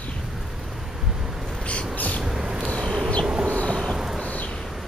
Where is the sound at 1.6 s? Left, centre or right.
Left.